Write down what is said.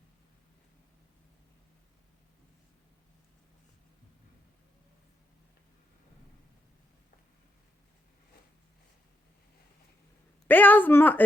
Beyaz.